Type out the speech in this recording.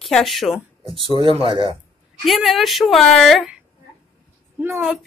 Cashew. Show your mother. Yeah, me not sure. No.